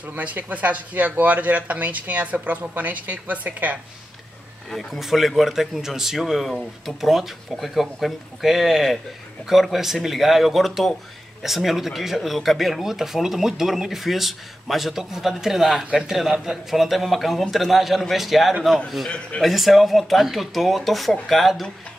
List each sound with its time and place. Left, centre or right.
0.0 s speech: right
4.6 s speech: centre
19.0 s speech: centre
19.4 s speech: centre